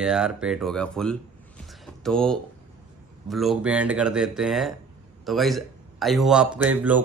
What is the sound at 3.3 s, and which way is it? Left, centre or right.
A man's voice, centre.